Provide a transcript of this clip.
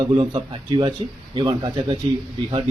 গুলো সব অ্যাক্টিভ আছে এবং কাছাকাছি বিহার।